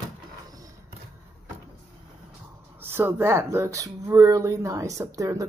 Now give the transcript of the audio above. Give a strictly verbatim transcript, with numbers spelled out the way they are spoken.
So that looks really nice up there in the